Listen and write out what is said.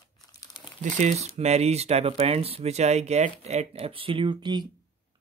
This is Merries diaper pants, which I get at absolutely